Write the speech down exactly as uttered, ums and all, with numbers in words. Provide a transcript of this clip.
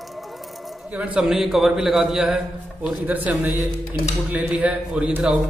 ठीक है फ्रेंड्स, हमने ये कवर भी लगा दिया है और इधर से हमने ये इनपुट ले ली है और इधर आउट।